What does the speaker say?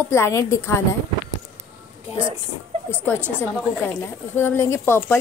Planet दिखाना है, इसको अच्छे से हमको करना है। उसके बाद हम लेंगे पर्पल।